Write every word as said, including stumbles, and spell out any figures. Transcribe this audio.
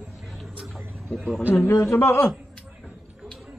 May puro ko na Hmm, sabaw, oh.